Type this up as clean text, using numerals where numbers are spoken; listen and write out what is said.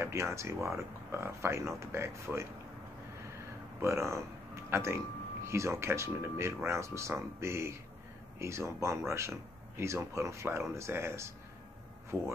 Deontay Wilder fighting off the back foot. But I think he's going to catch him in the mid rounds with something big. He's going to bum rush him. He's going to put him flat on his ass for